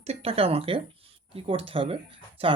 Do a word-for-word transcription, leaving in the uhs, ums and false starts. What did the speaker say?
প্রত্যেকটাকে আমাকে কি করতে হবে? চার।